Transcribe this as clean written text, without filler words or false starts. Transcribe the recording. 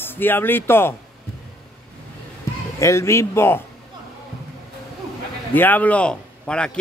Diablito. El Bimbo. Diablo. ¿Para quién?